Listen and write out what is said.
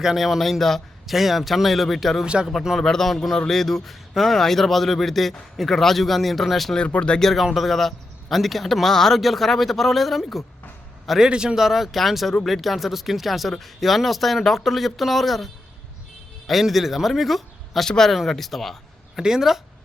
కానీ ఏమన్నా అయిందా? చెన్నైలో పెట్టారు, విశాఖపట్నంలో పెడదాం అనుకున్నారు, లేదు. హైదరాబాద్లో పెడితే ఇక్కడ రాజీవ్ గాంధీ ఇంటర్నేషనల్ ఎయిర్పోర్ట్ దగ్గరగా ఉంటుంది కదా, అందుకే. అంటే మా ఆరోగ్యాలు ఖరాబ్ అయితే పర్వాలేదురా మీకు? ఆ రేడియేషన్ ద్వారా cancer, blood cancer, skin cancer ఇవన్నీ వస్తాయని డాక్టర్లు చెప్తున్నారు కదా, అవన్నీ తెలియదా మరి మీకు? నష్టపరిహారం కట్టిస్తావా అంటే ఏందిరా?